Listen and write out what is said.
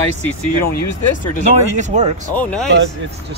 I see. So you don't use this, or does it work? No, it works. Oh, nice. But it's just.